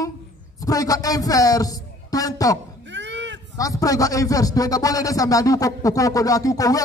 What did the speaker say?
Spreuken 1 vers 20. San Spreuken 1 vers 20. Bole den sani di u kon du aki, u kon